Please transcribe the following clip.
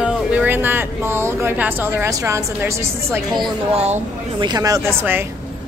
We were in that mall going past all the restaurants, and there's just this hole in the wall, and we come out this way.